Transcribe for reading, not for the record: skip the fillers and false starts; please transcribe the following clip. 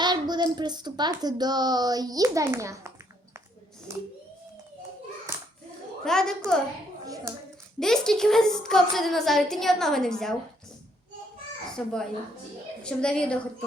Тепер будемо приступати до їдання. Радику, дивись, скільки в мене тут вже динозаврів, ти ні одного не взяв з собою. Щоб на відео хоч.